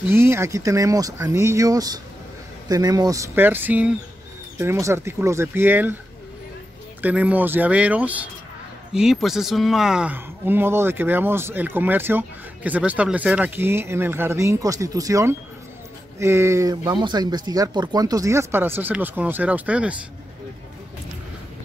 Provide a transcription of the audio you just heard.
Y aquí tenemos anillos, tenemos piercing, tenemos artículos de piel, tenemos llaveros. Y pues es un modo de que veamos el comercio que se va a establecer aquí en el Jardín Constitución. Vamos a investigar por cuántos días para hacérselos conocer a ustedes.